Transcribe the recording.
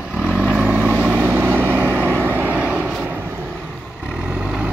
(no speech)